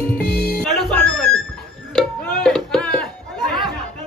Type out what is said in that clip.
कडच वाजवणार.